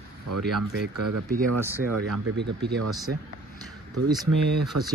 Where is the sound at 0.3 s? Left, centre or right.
Right.